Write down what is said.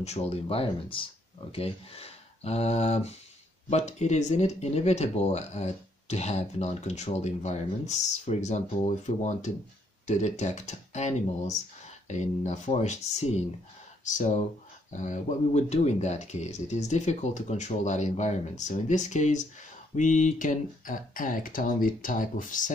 Controlled environments, okay? But it is inevitable to have non-controlled environments. For example, if we wanted to detect animals in a forest scene, so what we would do in that case, it is difficult to control that environment. So in this case, we can act on the type of